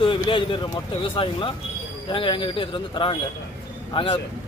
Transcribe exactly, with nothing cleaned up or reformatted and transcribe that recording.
வில்லேஜில் இருக்கிற மொத்த விவசாயிகளும் தேங்காய் எங்ககிட்ட எடுத்துகிட்டு வந்து தராங்க. நாங்கள்.